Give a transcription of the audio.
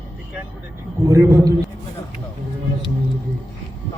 गोरे बंधू. मला समजलं की.